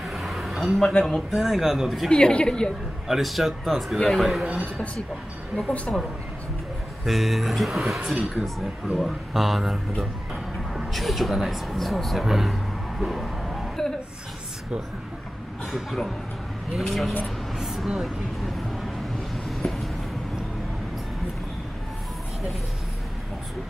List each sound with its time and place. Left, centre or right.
0.0 s a sound: centre
0.8 s speech: centre
2.0 s a woman's voice: centre
3.1 s speech: centre
5.6 s a woman's voice: centre
7.1 s speech: centre
13.0 s music: centre
16.7 s speech: centre
17.6 s a sound: centre